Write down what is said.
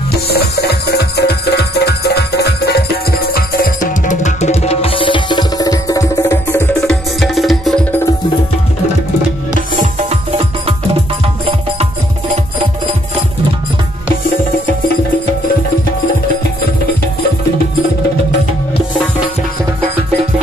(no speech)